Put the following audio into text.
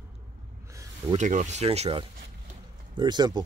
And we're taking off the steering shroud. Very simple.